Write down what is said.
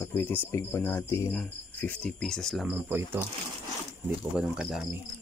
Sa Kwitis pig po natin, 50 pieces lamang po ito. Hindi po ganun kadami.